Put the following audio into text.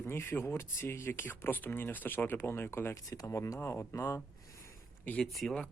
Одній фігурці, яких просто мені не вистачало для повної колекції, там одна, одна. Є ціла.